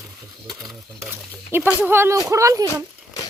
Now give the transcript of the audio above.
એ પાછું હોરમાં ઉખડવાનું કે કામ?